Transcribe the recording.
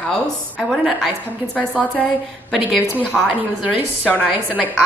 House. I wanted an iced pumpkin spice latte, but he gave it to me hot and he was literally so nice, and like